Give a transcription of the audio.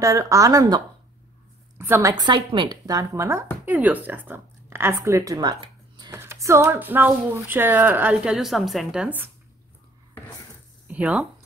ఆనందం, some excitement, దానికి మనం ఇది యూస్ చేస్తాం exclamatory mark. So now I tell you some sentence here.